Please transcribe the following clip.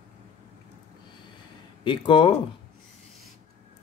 Iko.